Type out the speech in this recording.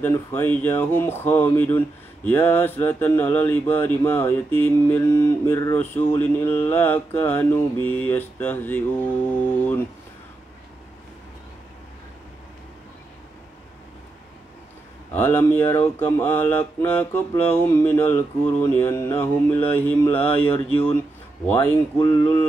فإذا هم خامدون. يا حسرة على العباد ما يأتيهم من رسول إلا كانوا به يستهزئون. ألم يروا كم أهلكنا قبلهم من القرون أنهم إليهم لا يرجعون. وإن كل.